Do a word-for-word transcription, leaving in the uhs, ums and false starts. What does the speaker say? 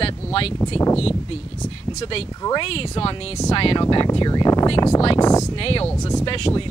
That like to eat these. And so they graze on these cyanobacteria. Things like snails, especially.